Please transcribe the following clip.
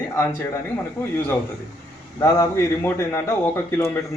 On చేయడానికి మనకు use అవుతుంది. దాదాపుగా ఈ రిమోట్ ఏంటంటే 1 కిలోమీటర్.